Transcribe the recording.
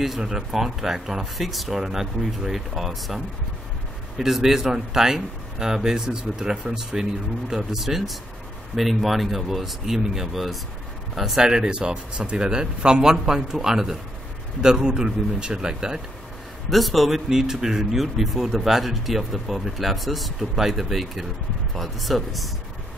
Under a contract on a fixed or an agreed rate or sum. It is based on time basis with reference to any route or distance, meaning morning hours, evening hours, Saturdays off, something like that, from one point to another. The route will be mentioned like that. This permit need to be renewed before the validity of the permit lapses to ply the vehicle for the service.